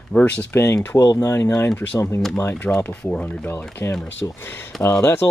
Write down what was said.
versus paying $12.99 for something that might drop a $400 camera. So that's all.